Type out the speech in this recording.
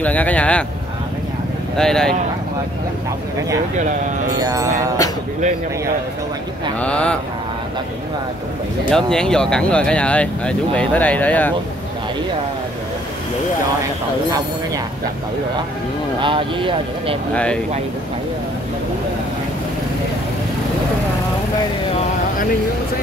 Là nha cả nhà ha. Đây đây. Thì chuẩn bị lên nha mọi người. Đó. Ta cũng chuẩn bị nhóm nhán giò cẳng rồi cả nhà ơi. Rồi, chuẩn bị tới đây để giữ cho an toàn giao thông cả nhà, trật tự rồi đó. Với những anh em quay cũng phải. Hôm nay thì an ninh cũng sẽ.